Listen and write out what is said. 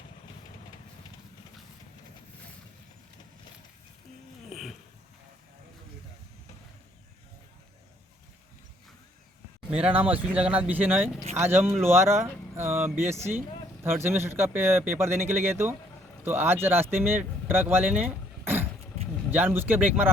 मेरा नाम अश्विन जगन्नाथ बिसेन है। आज हम लोहारा BSc third semester का पेपर देने के लिए गए तो आज रास्ते में ट्रक वाले ने जानबूझ के ब्रेक मारा।